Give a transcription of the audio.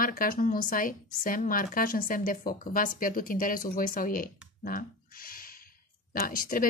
Marcaj, nu musai, semn, marcaj în semn de foc. V-ați pierdut interesul voi sau ei. Da? Da, și trebuie.